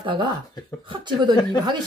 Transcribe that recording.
갖다가 확 집어던지고 하기.